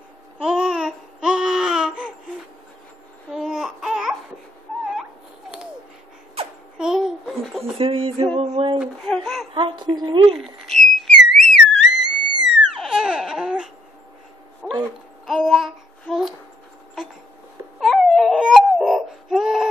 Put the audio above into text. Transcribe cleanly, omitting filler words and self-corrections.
Que sorriso, mamãe. Ai, que lindo.